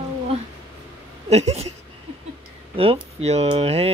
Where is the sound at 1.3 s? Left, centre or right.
Right.